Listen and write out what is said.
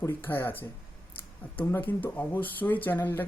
পরীক্ষায় আছে। আর তোমরা কিন্তু অবশ্যই চ্যানেলটাকে